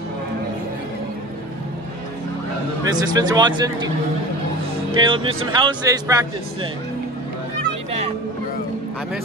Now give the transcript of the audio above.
Mr. Spencer Watson, Caleb Newsom, how was today's practice today? Pretty bad. I missed.